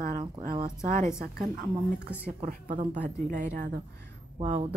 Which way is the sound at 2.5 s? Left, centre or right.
Right.